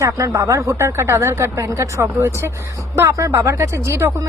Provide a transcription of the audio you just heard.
আপনার বাবার voter card, Aadhaar card, PAN card সব রয়েছে, বা আপনার বাবার কাছে যে ডকুমেন্ট।